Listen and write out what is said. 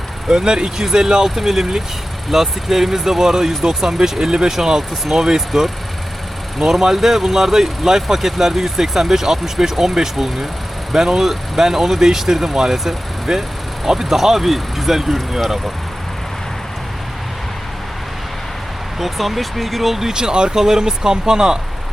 Önler 256 milimlik. Lastiklerimiz de bu arada 195 55 16 Snow Waste 4. Normalde bunlarda live paketlerde 185 65 15 bulunuyor. Ben onu değiştirdim maalesef ve abi daha bir güzel görünüyor araba. 95 beygir olduğu için arkalarımız kampana.